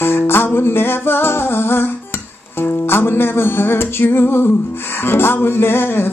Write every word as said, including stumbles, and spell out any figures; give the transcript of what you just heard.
I would never, I would never hurt you. I would never.